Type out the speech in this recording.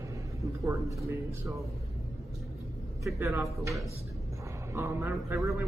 important to me, so tick that off the list. I really